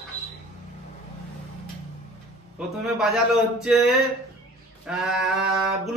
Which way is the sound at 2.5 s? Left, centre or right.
Centre.